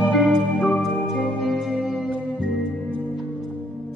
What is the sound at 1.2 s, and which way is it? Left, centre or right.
Music, centre.